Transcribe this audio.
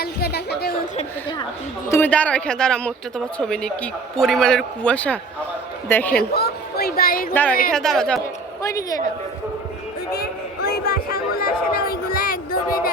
কালকে দেখাতে ওইখান থেকে হাঁটিয়ে দিয়ে। তুমি দাঁড়াও এখানে, দাঁড়াও, আমি একটা তোমার ছবি নিই। কি পরিমাণের কুয়াশা দেখেন। ওই বাড়িগুলো। দাঁড়াও এখানে, দাঁড়াও, যাও। ওইদিকে দাও, ওই যে ওই বাসাগুলো আছে না, ওইগুলো একদমই।